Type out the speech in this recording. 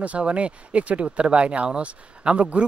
छ भने एकचोटि उत्तरवाहिनी आउनुहोस्। हाम्रो गुरु।